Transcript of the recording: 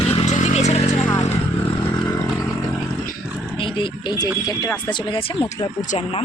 তুই পেছনে পেছনে হাঁট। এই যে এইদিকে একটা রাস্তা চলে গেছে মথুরাপুর যার নাম।